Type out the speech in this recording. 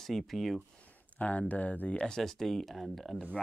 CPU and the SSD and the RAM.